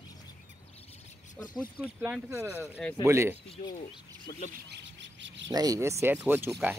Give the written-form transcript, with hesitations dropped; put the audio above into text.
और कुछ कुछ प्लांट सर ऐसे बोलिए। जो मतलब नहीं, ये सेट हो चुका है।